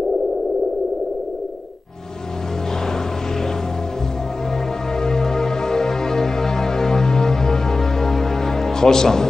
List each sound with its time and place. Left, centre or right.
5.0 s music: centre